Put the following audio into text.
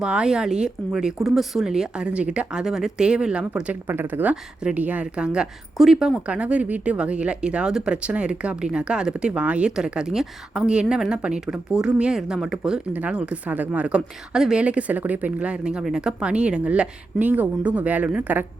வாயாலேயே உங்களுடைய குடும்ப சூழ்நிலையை அறிஞ்சிக்கிட்டு அதை வந்து தேவையில்லாமல் ப்ரொஜெக்ட் பண்ணுறதுக்கு தான் ரெடியாக இருக்காங்க. குறிப்பாக உங்கள் கணவர் வீட்டு வகையில் ஏதாவது பிரச்சனை இருக்குது அப்படின்னாக்கா அதை பற்றி வாயே திறக்காதீங்க. அவங்க என்ன வேணால் பண்ணிட்டு விடும், பொறுமையாக இருந்தால் மட்டும் போதும். இந்த நாள் உங்களுக்கு சாதகமாக இருக்கும். அது வேலைக்கு செல்லக்கூடிய பெண்களாக இருந்தீங்க அப்படின்னாக்கா பணியிடங்களில் நீங்கள் உண்டு உங்கள் வேலை ஒன்று கரெக்டாக.